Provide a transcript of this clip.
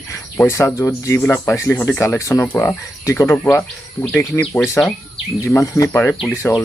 পইচা য'ত যিবিলাক পাইছিলে সিহঁতি কালেকশ্যনৰ পৰা, টিকটৰ পৰা গোটেইখিনি পইচা যিমানখিনি পাৰে পুলিচে।